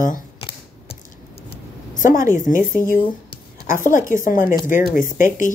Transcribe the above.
Somebody is missing you. I feel like you're someone that's very respected.